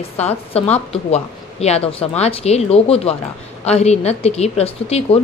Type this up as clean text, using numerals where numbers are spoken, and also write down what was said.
साथ समाप्त हुआ। यादव समाज के लोगों द्वारा अहिरी नृत्य की प्रस्तुति को।